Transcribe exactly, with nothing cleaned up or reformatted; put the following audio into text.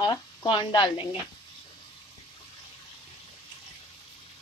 और कॉर्न डाल देंगे।